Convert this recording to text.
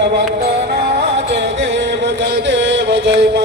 वंदना जय देव जय देव जय.